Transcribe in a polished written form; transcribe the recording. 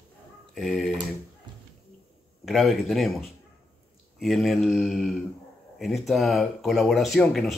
grave que tenemos. Y en esta colaboración que nosotros